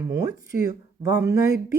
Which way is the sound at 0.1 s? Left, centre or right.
Centre.